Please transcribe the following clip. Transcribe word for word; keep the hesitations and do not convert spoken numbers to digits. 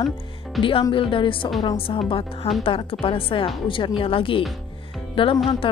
Diambil dari seorang sahabat hantar kepada saya, ujarnya lagi. Dalam hantaran